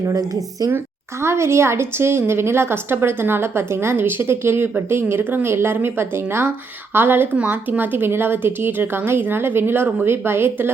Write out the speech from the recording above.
என்னோட கெஸ்ஸிங். காவேரியை அடித்து இந்த வெண்ணிலா கஷ்டப்படுத்தினால பார்த்தீங்கன்னா அந்த விஷயத்தை கேள்விப்பட்டு இங்கே இருக்கிறவங்க எல்லாருமே பார்த்தீங்கன்னா ஆளாளுக்கு மாற்றி மாற்றி வெண்ணிலாவை திட்டிகிட்டு இருக்காங்க. இதனால வெண்ணிலா ரொம்பவே பயத்தில்.